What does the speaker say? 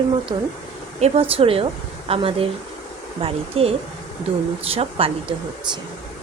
মতন এবছরেও আমাদের বাড়িতে দোল উৎসব পালিত হচ্ছে।